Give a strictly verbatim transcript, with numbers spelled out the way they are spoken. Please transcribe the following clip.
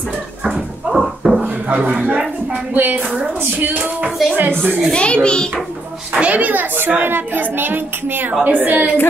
How do we do that? With two, says Maybe, maybe let's shorten up his name and Camille. It says.